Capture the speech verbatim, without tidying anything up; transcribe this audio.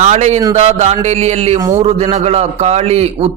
ನಾಳೆಯಿಂದ ದಾಂಡೇಲಿಯಲ್ಲಿ ಮೂರು ದಿನಗಳ ಕಾಳಿ.